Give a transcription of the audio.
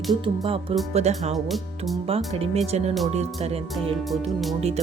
ಇದು ತುಂಬ ಅಪರೂಪದ ಹಾವು, ತುಂಬ ಕಡಿಮೆ ಜನ ನೋಡಿರ್ತಾರೆ ಅಂತ ಹೇಳ್ಬೋದು. ನೋಡಿದ.